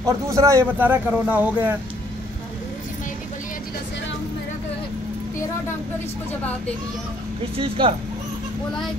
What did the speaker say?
और दूसरा ये बता रहा है कोरोना हो गया है। गुरुजी मैं भी बलिया जिला से रहा हूँ, मेरा 13 डॉक्टर इसको जवाब दे दिया। किस चीज का? बोला है।